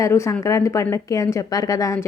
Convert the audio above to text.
సంక్రాంతి పండక్కి అని చెప్పారు కదా అని.